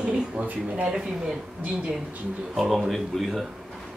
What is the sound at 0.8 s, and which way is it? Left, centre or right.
Speech, centre.